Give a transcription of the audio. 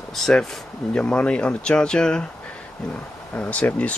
Save your money on the charger, you know, save you.